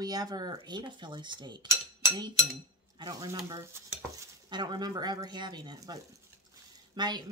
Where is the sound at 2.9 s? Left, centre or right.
Centre.